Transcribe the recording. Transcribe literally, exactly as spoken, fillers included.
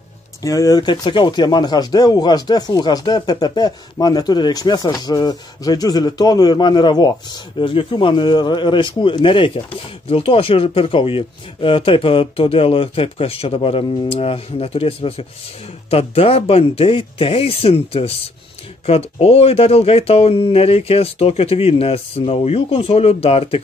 Ir kaip sakiau, tie man H D, U H D, Full H D, P P P man neturi reikšmės, aš žaidžiu zilitonų ir man yra vo. Ir jokių man raiškų nereikia. Dėl to aš ir pirkau jį. Taip, todėl, taip, kas čia dabar neturėsi. Tada bandei teisintis, kad oi, dar ilgai tau nereikės tokio T V, nes naujų konsolių dar tik.